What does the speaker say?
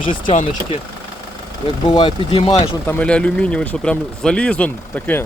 Жестяночки. Як буває, підіймаєш, вон там или алюмінієвий, що прям залізо таке.